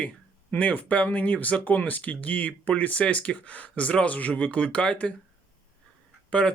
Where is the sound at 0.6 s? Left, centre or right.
Left.